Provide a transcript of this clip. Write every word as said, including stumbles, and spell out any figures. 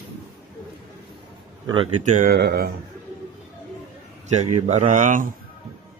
Kalau kita cari barang.